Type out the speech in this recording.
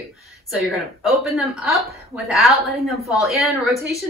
So you're gonna open them up without letting them fall in. Rotation.